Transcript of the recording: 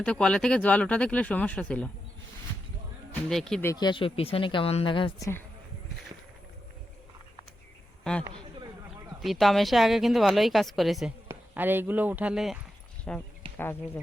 তো কলে থেকে জল ওঠা দেখলে সমস্যা ছিল। দেখি দেখি আসি ওই পিছনে কেমন দেখা যাচ্ছে। হ্যাঁ, প্রীতম এসে আগে কিন্তু ভালোই কাজ করেছে, আর এইগুলো উঠালে সব কাজ হয়ে যাবে।